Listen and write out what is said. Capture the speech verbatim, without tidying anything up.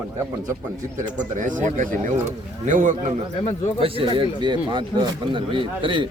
ત્રેપન, છપ્પન, સિત્તેર, એકોતેર, એંસી, એકાસી, નેવું, નેવું એક નંબર. બસો એક, બે, પાંચ, દસ, પંદર, વીસ, ત્રીસ.